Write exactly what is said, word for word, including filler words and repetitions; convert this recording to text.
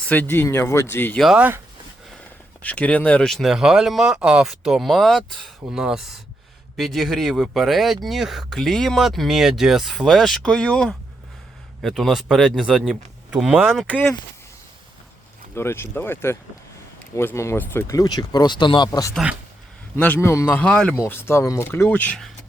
Сидіння водія, шкіряне ручне гальма, автомат. У нас підігріви передніх, клімат, медіа з флешкою. Це у нас передні, задні туманки. До речі, давайте візьмемо ось цей ключик просто-напросто. Нажмемо на гальму, вставимо ключ.